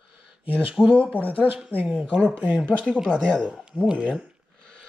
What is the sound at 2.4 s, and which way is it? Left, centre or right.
Speech, right.